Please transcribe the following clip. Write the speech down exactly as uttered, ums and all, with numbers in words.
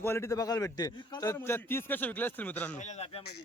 Quality तर बघायला भेटते, तर त्या तीस कशा विकल्या असतील मित्रांनो? पहिल्या झाप्यामध्ये.